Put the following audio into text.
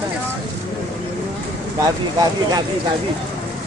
Gavi, gavi, gavi, gavi.